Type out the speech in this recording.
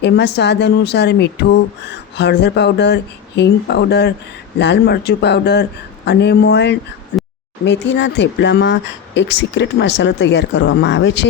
એમાં સ્વાદ અનુસાર મીઠું, હળદર પાવડર, હિંગ પાવડર, લાલ મરચું પાવડર અને મોયણ. મેથીના થેપલામાં એક સિક્રેટ મસાલો તૈયાર કરવામાં આવે છે.